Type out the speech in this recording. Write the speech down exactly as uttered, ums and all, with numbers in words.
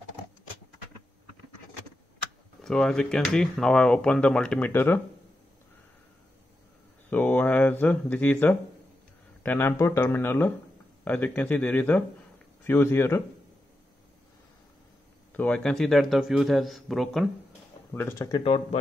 So as you can see, now I open the multimeter. So as uh, this is a ten ampere terminal. As you can see, there is a fuse here. So I can see that the fuse has broken. Let us check it out by.